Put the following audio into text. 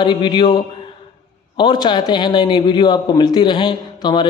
हमारी वीडियो और चाहते हैं नई नई वीडियो आपको मिलती रहें तो हमारे।